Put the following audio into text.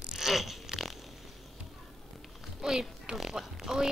Oi,